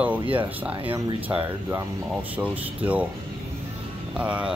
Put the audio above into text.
So yes, I am retired. I'm also still